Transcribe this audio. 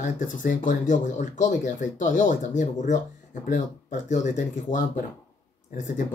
Suceden con el Djokovic, o el COVID que afectó a Djokovic también ocurrió en pleno partido de tenis que jugaban, pero en ese tiempo.